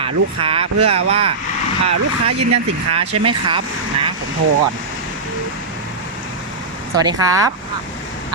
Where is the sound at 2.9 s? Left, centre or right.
Centre.